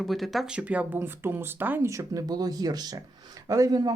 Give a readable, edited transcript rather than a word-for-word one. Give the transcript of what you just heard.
Зробити так, щоб я був в тому стані, щоб не було гірше. Але він вам.